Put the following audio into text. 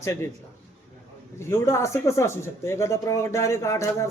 डेटला एवढं असं कसं असू शकतं? एखादा प्रभाग डायरेक्ट 8,000.